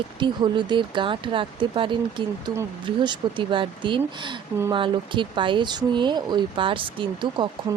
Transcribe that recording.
একটি হলুদের গাঁট রাখতে পারেন, কিন্তু বৃহস্পতিবার দিন মা লক্ষ্মীর পায়ে ছুঁয়ে ওই পার্স কিন্তু কখনো।